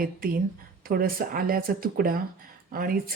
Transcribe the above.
3, थोडंसं आल्याचा तुकडा आणि.